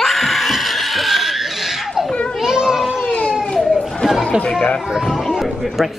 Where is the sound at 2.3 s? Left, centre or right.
Centre.